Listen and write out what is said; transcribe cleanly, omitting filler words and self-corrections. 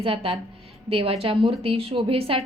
जातात. देवाच्या मूर्ती शोभेसाठी.